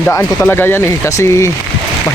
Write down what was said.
Daan ko talaga yan eh kasi.